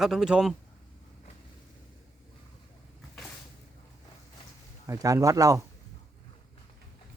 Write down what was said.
ครับท่านผู้ชม อาจารย์วัดเรา